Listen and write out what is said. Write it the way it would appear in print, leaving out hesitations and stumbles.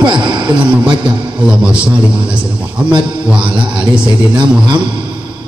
Dengan membaca Allahumma sholli ala sayyidina Muhammad wa ala ali sayyidina Muhammad.